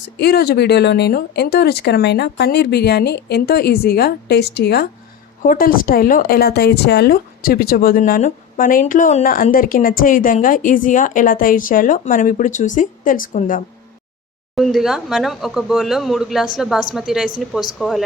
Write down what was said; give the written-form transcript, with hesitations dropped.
ఈరోజు వీడియోలో నేను ఎంతో రుచికరమైన పన్నీర్ బిర్యానీ ఎంతో ఈజీగా, టేస్టీగా హోటల్ స్టైల్లో ఎలా తయారు చేయాలో చూపించబోతున్నాను. మన ఇంట్లో ఉన్న అందరికీ నచ్చే విధంగా ఈజీగా ఎలా తయారు చేయాలో మనం ఇప్పుడు చూసి తెలుసుకుందాం. ముందుగా మనం ఒక బౌల్లో 3 గ్లాసుల బాస్మతి రైస్ని పోసుకోవాలి.